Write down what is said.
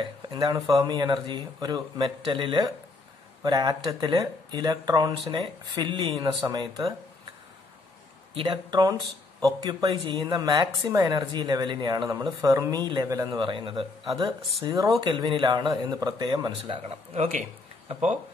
എന്താണ് Fermi energy? ഒരു മെറ്റലിൽ, ഒരു ആറ്റത്തിൽ ഇലക്ട്രോൺസിനെ ഫില്ല് ചെയ്യുന്ന സമയത്ത് ഇലക്ട്രോൺസ് ഒക്യുപ്പൈ ചെയ്യുന്ന മാക്സിമം എനർജി ലെവലിനെയാണ് നമ്മൾ ഫെർമി ലെവൽ എന്ന് പറയുന്നത്. അത് 0 കെൽവിനിലാണ് എന്ന് പ്രത്യേകം മനസ്സിലാക്കണം. ഓക്കെ, അപ്പോൾ